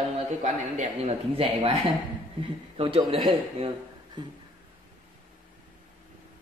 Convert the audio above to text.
Cái quán này nó đẹp nhưng mà kính rẻ quá. Không trộm được.